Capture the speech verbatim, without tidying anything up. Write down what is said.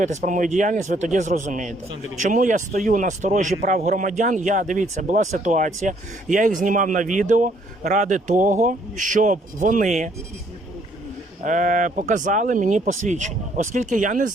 Про мою діяльність, ви тоді зрозумієте, чому я стою на сторожі прав громадян. Я, дивіться, була ситуація, я їх знімав на відео ради того, щоб вони е, показали мені посвідчення, оскільки я не